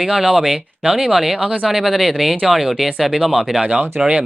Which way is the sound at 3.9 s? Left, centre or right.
Right.